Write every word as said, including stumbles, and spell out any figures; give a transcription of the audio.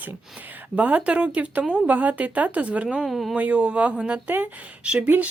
Багато років тому багатий тато звернув мою увагу на те, що більше